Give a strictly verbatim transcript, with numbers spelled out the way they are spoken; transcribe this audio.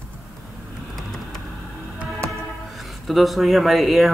तो दोस्तों ये हमारे ये।